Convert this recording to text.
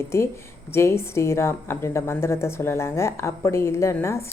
ஜெய் ஸ்ரீராம் அப்படின்ற மந்திரத்தை சொல்லலாங்க. அப்படி இல்லைன்னா.